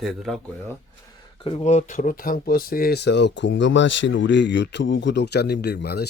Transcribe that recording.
되더라고요. 그리고 트로탕 버스에서 궁금하신 우리 유튜브 구독자님들이 많으신.